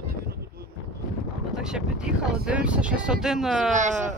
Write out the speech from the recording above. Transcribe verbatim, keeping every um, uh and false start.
Ми так ще під'їхали, дивимося, щось один е,